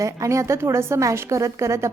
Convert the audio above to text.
आणि आता थोडंसं मॅश करत करत.